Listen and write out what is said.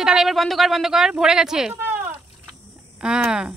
তাহলে এবার বন্ধ কর, বন্ধ কর, ভরে গেছে। হ্যাঁ।